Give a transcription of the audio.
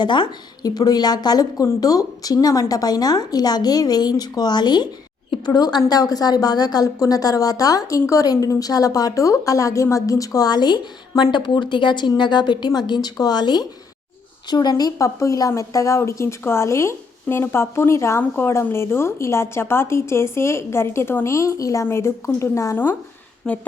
కదా. ఇప్పుడు ఇలా కలుపుకుంటూ చిన్న మంట పైన ఇలాగే వేయించుకోవాలి. ఇప్పుడు అంతా ఒకసారి బాగా కలుపుకున్న తర్వాత ఇంకో 2 నిమిషాల పాటు అలాగే మగ్గించుకోవాలి. మంట పూర్తిగా చిన్నగా పెట్టి మగ్గించుకోవాలి. చూడండి, పప్పు ఇలా మెత్తగా ఉడికించుకోవాలి. నేను పప్పుని రాముకోవడం లేదు, ఇలా చపాతీ చేసే గరిటెతోనే ఇలా మెదుపుకుంటున్నాను. మెత్త.